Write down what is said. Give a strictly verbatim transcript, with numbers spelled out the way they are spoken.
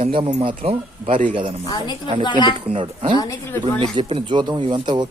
గంగమ్మ మాత్రం భార్య కదనమాట. ఆ నెత్తిన పెట్టుకున్నాడు. ఆ? ఇప్పుడు మీరు చెప్పిన జూదం ఇవంతా.